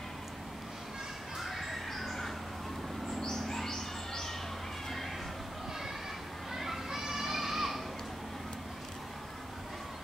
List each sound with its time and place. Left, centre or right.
1.4 s a sound: centre
3.2 s bird: centre
6.5 s children playing: centre